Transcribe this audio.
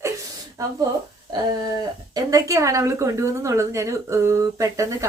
അപ്പോ എന്തൊക്കെയാണ് അവൾ കൊണ്ടുവന്നെന്നുള്ളത് ഞാൻ പെട്ടെന്ന്.